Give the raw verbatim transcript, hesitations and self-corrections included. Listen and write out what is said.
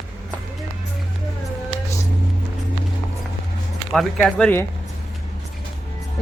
भाभी, Cadbury आहे.